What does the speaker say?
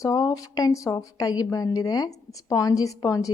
Soft and ಸಾಫ್ಟಾಗಿ ಬಂದಿದೆ, spongy spongy.